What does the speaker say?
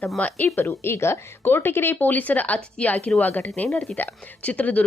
ತಮ್ಮ ಇಬ್ಬರು ಈಗ ಕೊರಟಗೆರೆ ಪೊಲೀಸರ ಅತಿಥಿಯಾಗಿರುವ ಘಟನೆ ನಡೆದಿದೆ. ಚಿತ್ರದುರ್ಗ.